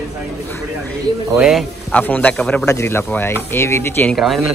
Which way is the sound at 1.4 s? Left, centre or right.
Centre.